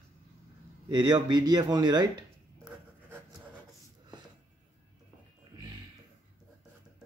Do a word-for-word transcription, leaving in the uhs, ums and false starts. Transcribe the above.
Area of B D F only, right?